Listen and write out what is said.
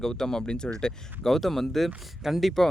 கௌதம் அப்படின்னு சொல்லிட்டு. கௌதம் வந்து கண்டிப்பாக.